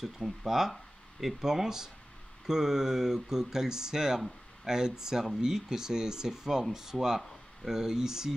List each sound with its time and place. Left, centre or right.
0.0 s speech: centre